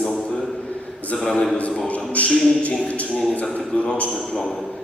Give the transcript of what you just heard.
Snopy zebranego zboża. Przyjmij dziękczynienie za tegoroczne plony.